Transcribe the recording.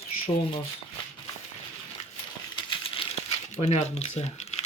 Що у нас? Понятно, це.